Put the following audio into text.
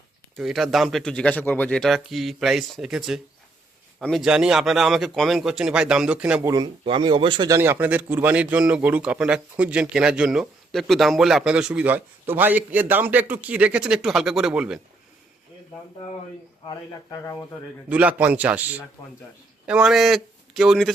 তো এটার দামটা একটু জিজ্ঞাসা করবো যে এটা কি প্রাইস রেখেছে। আমি জানি আপনারা আমাকে কমেন্ট করছেন ভাই দাম দক্ষিণা বলুন, তো আমি অবশ্যই জানি আপনাদের কুরবানির জন্য গরু আপনারা খুঁজছেন কেনার জন্য, তো একটু দাম বললে আপনাদের সুবিধা হয়। তো ভাই এর দামটা একটু কি রেখেছেন একটু হালকা করে বলবেন। এর দামটা ওই 2.5 লাখ টাকা মতো রেখেছি। 2,50,000। 2,50,000। মানে কেউ নিতে।